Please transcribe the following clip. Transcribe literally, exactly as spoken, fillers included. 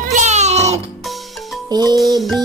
A B.